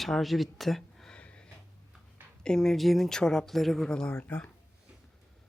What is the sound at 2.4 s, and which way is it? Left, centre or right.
Speech, centre.